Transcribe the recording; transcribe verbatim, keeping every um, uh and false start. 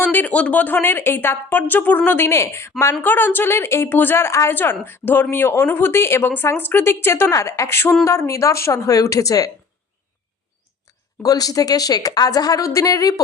মন্দির উদ্বোধনের এই তাৎপর্যপূর্ণ দিনে মানকর অঞ্চলের এই পূজার আয়োজন ধর্মীয় অনুভূতি এবং সাংস্কৃতিক চেতনার এক সুন্দর নিদর্শন হয়ে উঠেছে। গলসি থেকে শেখ আজাহার উদ্দিনের রিপোর্ট।